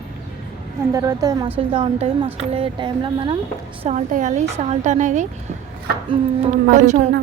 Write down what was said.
దాని తర్వాత మసులుతూ ఉంటుంది. మసులే టైంలో మనం సాల్ట్ వేయాలి. సాల్ట్ అనేది కొంచెం.